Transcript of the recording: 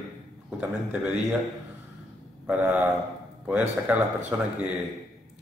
Justamente pedía para poder sacar a las personas que